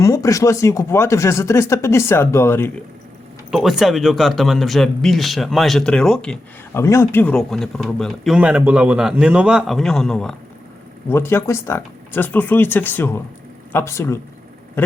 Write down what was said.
Йому прийшлося її купувати вже за 350 доларів. То оця відеокарта в мене вже більше, майже 3 роки, а в нього півроку не проробила. І в мене була вона не нова, а в нього нова. От якось так. Це стосується всього. Абсолютно.